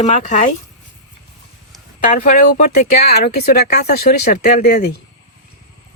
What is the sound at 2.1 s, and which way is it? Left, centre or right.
Speech, left.